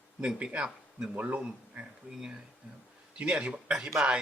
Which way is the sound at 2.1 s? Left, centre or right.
Centre.